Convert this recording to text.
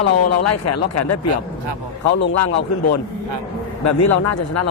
เราไล่แขนล็อกแขนได้เปรียบ ครับผม เขาลงล่างเราขึ้นบน ครับ แบบนี้เราน่าจะชนะ